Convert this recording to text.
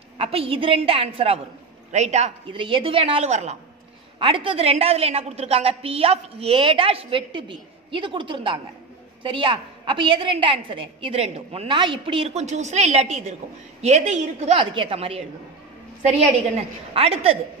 அப்ப இது ரெண்டு ஆன்சரா வரும். ரைட்டா? இதுல எது வேணாலும் வரலாம். அடுத்தது ரெண்டாவதுல என்ன கொடுத்துருக்காங்க? P of A dash வெட்டு பி, இது கொடுத்துருந்தாங்க. சரியா? அப்ப எது ரெண்டு ஆன்சரு? இது ரெண்டும் ஒன்னா இப்படி இருக்கும் சூஸ்ல, இல்லாட்டி இது இருக்கும். எது இருக்குதோ அதுக்கேற்ற மாதிரி எழுதணும். சரியாடி கண்ணு? அடுத்தது.